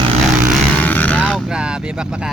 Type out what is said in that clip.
Wow, grabe bakbaka.